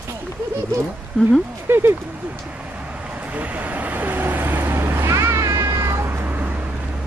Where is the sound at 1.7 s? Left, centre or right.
Right.